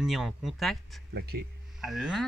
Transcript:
Venir en contact plaqué à